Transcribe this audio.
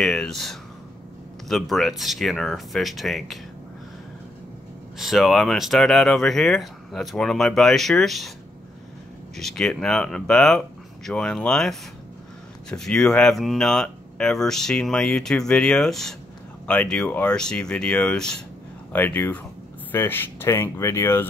Is the Brett Skinner fish tank. So I'm going to start out over here. That's one of my Bichirs. Just getting out and about, enjoying life. So if you have not ever seen my YouTube videos, I do RC videos, I do fish tank videos.